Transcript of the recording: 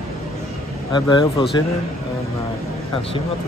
We hebben er heel veel zin in en we gaan zien wat